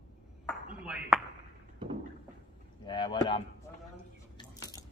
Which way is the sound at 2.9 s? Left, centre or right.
Centre.